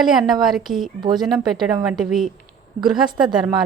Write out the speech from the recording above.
అన్నవారికి భోజనం పెట్టడం వంటివి గృహస్థ ధర్మాలు.